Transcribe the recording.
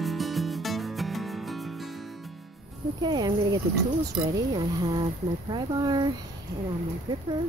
Okay, I'm going to get the tools ready. I have my pry bar and I have my gripper.